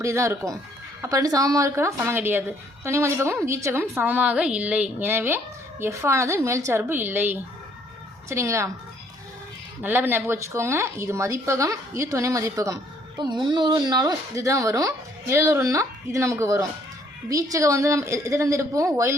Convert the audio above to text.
அப்படி தான் இருக்கும். அப்போ ரெண்டு சமமாக இருக்கா? சமம் கிடையாது. துணை மதிப்பகம் வீச்சகம் சமமாக இல்லை. எனவே எஃப் ஆனது மேல் சார்பு இல்லை. சரிங்களா? நல்லா ஞாபகம் வச்சுக்கோங்க. இது மதிப்பகம், இது துணை மதிப்பகம். இப்போ 300னாலும் இதுதான் வரும், நிழலுருன்னா இது நமக்கு வரும். வீச்சகம் வந்து நம்ம எதுலேருந்து எடுப்போம்? ஒயில்.